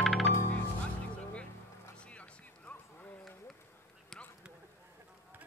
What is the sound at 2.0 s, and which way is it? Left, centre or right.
Music, centre.